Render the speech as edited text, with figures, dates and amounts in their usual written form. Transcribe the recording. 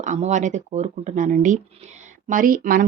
అమ్మవారిని అయితే కోరుకుంటున్నానండి. మరి మనం.